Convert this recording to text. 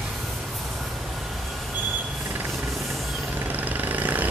(no speech)